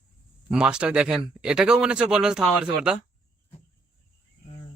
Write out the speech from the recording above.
মাছটা দেখেন, এটাকেও মনে হচ্ছে বল মাছ থামা মারছে বর্দা।